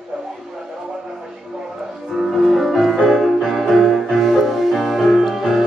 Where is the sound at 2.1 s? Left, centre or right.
Centre.